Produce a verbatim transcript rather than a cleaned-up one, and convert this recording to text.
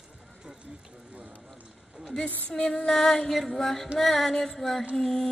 Bismillahirrahmanirrahim.